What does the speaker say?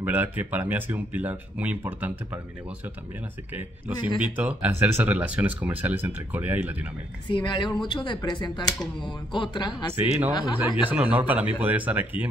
En verdad que para mí ha sido un pilar muy importante para mi negocio también, así que los invito a hacer esas relaciones comerciales entre Corea y Latinoamérica. Sí, me alegro mucho de presentar como Kotra. Así. Sí, no, y es un honor para mí poder estar aquí.